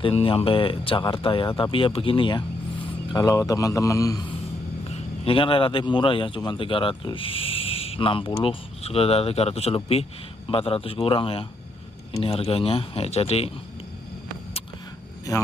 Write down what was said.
Nyampe Jakarta ya. Tapi ya begini ya, kalau teman-teman ini kan relatif murah ya, cuma 360, sekitar 300 lebih, 400 kurang ya ini harganya ya. Jadi yang